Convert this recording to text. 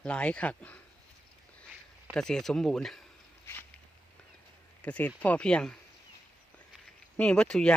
หลายคัก เกษตรสมบูรณ์ เกษตรพอเพียง มีเบิดทุกอย่าง